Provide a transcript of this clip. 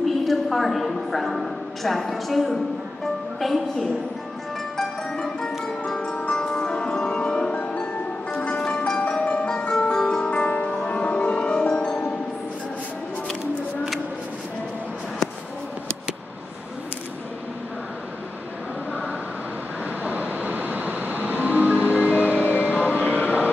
Be departing from track 2. Thank you.